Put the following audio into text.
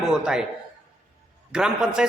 होत आहे. ग्रामपंचायत.